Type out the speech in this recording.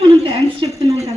మనం thanks చెప్తున్నాం కదా.